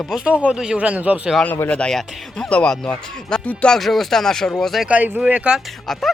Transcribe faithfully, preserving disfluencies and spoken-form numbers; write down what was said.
Посохло, друзі, вже не зовсім гарно виглядає. Ну да ладно. Тут також росте наша роза, яка і велика, а так.